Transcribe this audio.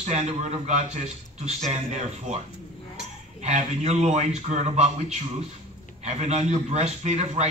Stand, the word of God says, to stand therefore. Having your loins girt about with truth, having on your breastplate of